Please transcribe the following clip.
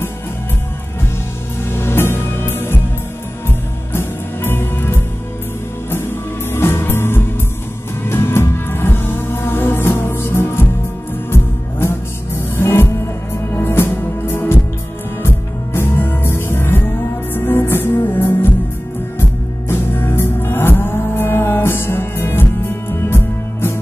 הרחוב שקט, רק שניכם מחובקים, קירות מצוירים, השקדים.